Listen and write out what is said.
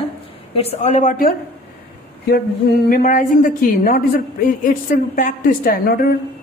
It's all about your memorizing the key, not is it's a practice time, not a.